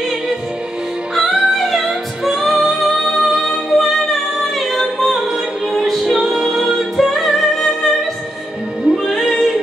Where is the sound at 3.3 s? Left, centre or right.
Centre.